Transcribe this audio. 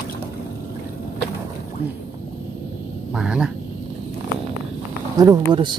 Mana? Aduh, baru.